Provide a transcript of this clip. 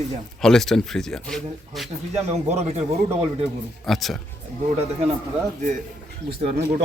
Holstein Friesian. Holstein Friesian এবং বড় বিটের গরু, ডবল বিটের গরু। আচ্ছা। গরুটা দেখেন আপনারা, যে বুঝতে পারবেন গরুটা।